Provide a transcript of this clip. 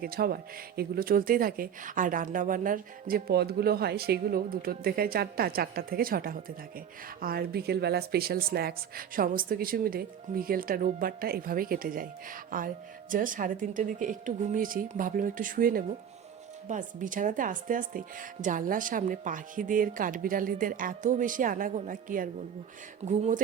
ছবার, এগুলো চলতেই থাকে। আর রান্নাবান্নার যে পদগুলো হয় সেগুলো 2টোর থেকে 4টা, 4টা থেকে 6টা হতে থাকে। আর বিকেলবেলা স্পেশাল স্ন্যাক্স, সমস্ত কিছু মিলে বিকেলটা রোববারটা এভাবেই কেটে যায়। আর জাস্ট 3:30-এর দিকে একটু ঘুমিয়েছি, ভাবলাম একটু শুয়ে নেব। বাস বিছানাতে আস্তে আস্তে জানলার সামনে পাখিদের, কাঠবিড়ালিদের এত বেশি আনাগোনা, কি আর বলবো, ঘুমোতে।